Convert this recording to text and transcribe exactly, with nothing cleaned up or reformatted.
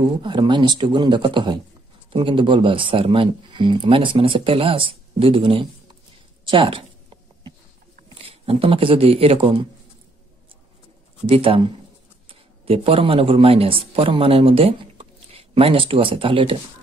আর minus two গুণন কত হয়? তুমি কিন্তু বলবা স্যার মাইনাস মাইনাসে প্লাস, দুই দুগুণে চার। তোমাকে যদি এরকম দিতাম যে পরম মানের উপর মাইনাস, পরম মানের মধ্যে মাইনাস টু আছে, তাহলে এটা।